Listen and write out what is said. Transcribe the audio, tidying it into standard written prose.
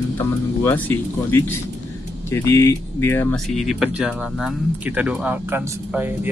Temen gua si Kodic. Jadi dia masih di perjalanan, kita doakan supaya dia